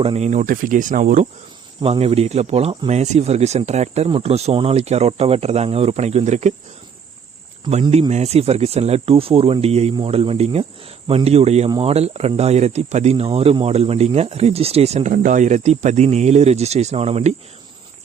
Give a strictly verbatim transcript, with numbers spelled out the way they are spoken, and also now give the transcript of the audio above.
உடனே நோட்டிஃபிகேஷனாக வரும். வாங்க, வீடியோக்குள்ள போகலாம். Massey Ferguson tractor மற்றும் சோனாலிகா ரொட்டவேட்டர் தாங்க விற்பனைக்கு வந்திருக்கு. வண்டி மேசி ஃபர்கசனில் two four one D I model வண்டிங்க. வண்டியுடைய மாடல் ரெண்டாயிரத்தி பதினாறு மாடல் வண்டிங்க. ரெஜிஸ்ட்ரேஷன் ரெண்டாயிரத்தி பதினேழு ரெஜிஸ்ட்ரேஷன் ஆன வண்டி.